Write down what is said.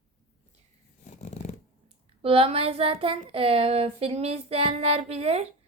Bulama'yı zaten filmi izleyenler bilir.